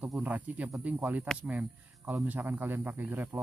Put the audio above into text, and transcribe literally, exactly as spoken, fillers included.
Ataupun racik, yang penting kualitas men. Kalau misalkan kalian pakai grab.